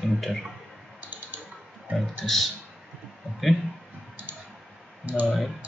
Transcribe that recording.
Enter, like this. Okay, now I